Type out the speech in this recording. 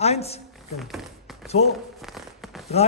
1, 2, 3.